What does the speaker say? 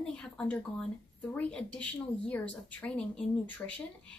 They have undergone 3 additional years of training in nutrition.